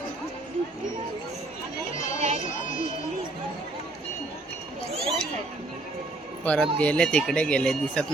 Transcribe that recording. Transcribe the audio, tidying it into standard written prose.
परत गेले, तिकडे गेले, दिसत.